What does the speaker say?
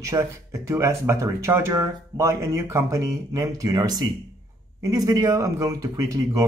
Check a 2S battery charger by a new company named TuneRC. In this video, I'm going to quickly go